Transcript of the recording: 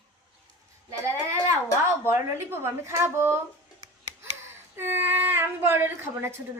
লা লা লা লা, ওয়াও, বড় ললিপপ আমি খাবো। আমি বড় ললিপপ খাবো না, ছোট।